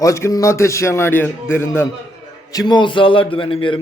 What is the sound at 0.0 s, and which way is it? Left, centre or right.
A man's voice, centre.